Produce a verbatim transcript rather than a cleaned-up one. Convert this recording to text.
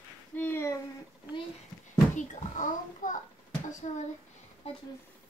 Vi, øhm, vi gik ovenpå, og så var det, at vi.